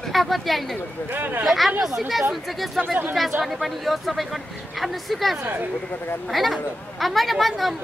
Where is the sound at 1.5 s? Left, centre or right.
Centre.